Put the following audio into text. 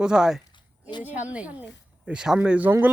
কোথায়? এই সামনে। এই সামনে জঙ্গল।